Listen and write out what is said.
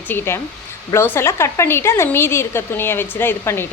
வச்சுக்கிட்டேன். ப்ளவுஸ் எல்லாம் கட் பண்ணிவிட்டு அந்த மீதி இருக்க துணியை வச்சு தான் இது பண்ணிட்டேன்.